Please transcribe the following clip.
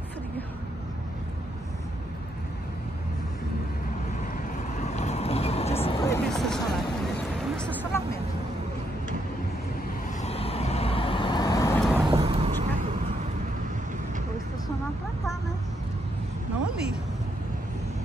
Frio. Podia ser proibido estacionar aqui, né? Aqui no estacionamento. De carrinho. Vou estacionar pra cá, né? Não ali.